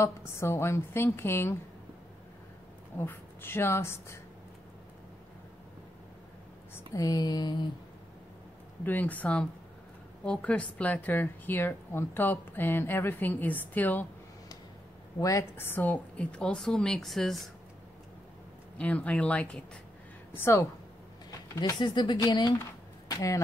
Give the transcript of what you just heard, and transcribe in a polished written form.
So I'm thinking of just doing some ochre splatter here on top, and everything is still wet, so it also mixes, and I like it. So this is the beginning, and